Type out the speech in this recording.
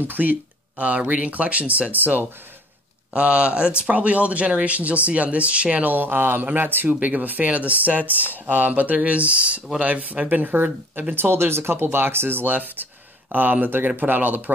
Complete Radiant Collection set. So that's probably all the generations you'll see on this channel. I'm not too big of a fan of the set, but there is what I've been told there's a couple boxes left that they're going to put out all the